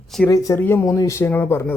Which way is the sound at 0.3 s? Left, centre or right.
Left.